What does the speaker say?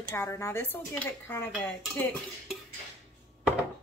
Powder. Now this will give it kind of a kick.